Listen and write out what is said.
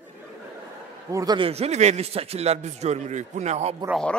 Burada nə üçün veriliş çəkirlər, biz görmürük. Bu nə, bura hara?